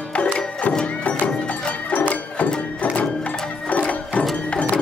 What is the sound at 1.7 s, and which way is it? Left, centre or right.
Music, left.